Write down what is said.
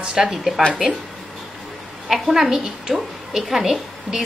দিতে পারবেন। এখন আমি একটু এখানে।